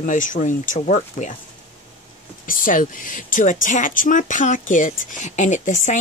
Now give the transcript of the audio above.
Most room to work with. So to attach my pocket and at the same